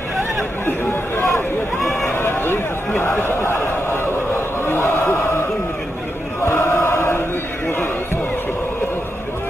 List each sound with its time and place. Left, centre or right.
1.8 s run: centre
2.0 s a sound: left
6.4 s chant: left